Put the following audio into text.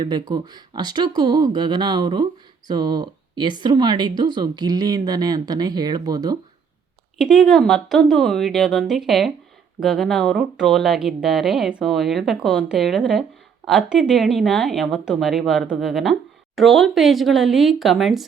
ಹೇಳಬೇಕು. ಅಷ್ಟಕ್ಕೂ ಗಗನ ಅವರು ಹೆಸರು ಮಾಡಿದ್ದು ಗಿಲ್ಲಿಯಿಂದನೇ ಅಂತಲೇ ಹೇಳ್ಬೋದು. ಇದೀಗ ಮತ್ತೊಂದು ವಿಡಿಯೋದೊಂದಿಗೆ ಗಗನ ಅವರು ಟ್ರೋಲ್ ಆಗಿದ್ದಾರೆ. ಹೇಳಬೇಕು ಅಂತ ಹೇಳಿದ್ರೆ ಅತಿ ದೇಣಿನ ಯಾವತ್ತೂ ಮರಿಬಾರ್ದು ಗಗನ. Troll ಪೇಜ್ಗಳಲ್ಲಿ comments.